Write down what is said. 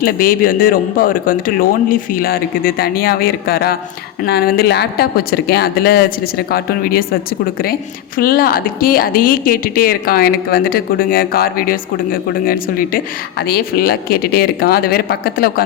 வீட்டில் பேபி வந்து ரொம்ப அவருக்கு வந்துட்டு லோன்லி ஃபீலாக இருக்குது, தனியாகவே இருக்காரா. நான் வந்து லேப்டாப் வச்சுருக்கேன், அதில் சின்ன சின்ன கார்ட்டூன் வீடியோஸ் வச்சு கொடுக்குறேன். ஃபுல்லாக அதையே கேட்டுகிட்டே இருக்கான். எனக்கு வந்துட்டு கொடுங்க, கார் வீடியோஸ் கொடுங்க கொடுங்கன்னு சொல்லிட்டு அதையே ஃபுல்லாக கேட்டுகிட்டே இருக்கான். அது வேறு பக்கத்தில் உட்காந்து.